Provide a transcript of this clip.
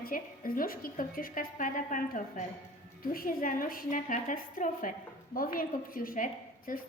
Z nóżki Kopciuszka spada pantofel. Tu się zanosi na katastrofę, bowiem Kopciuszek, co